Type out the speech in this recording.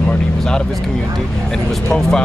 Murder. He was out of his community and he was profiled.